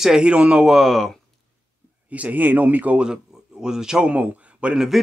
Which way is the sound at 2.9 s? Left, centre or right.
Centre.